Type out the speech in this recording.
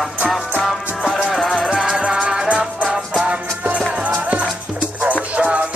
Pam, pam, pararara, pam, pam.